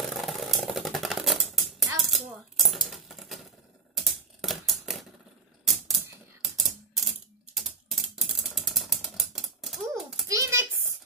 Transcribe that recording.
That was cool. Ooh, Phoenix.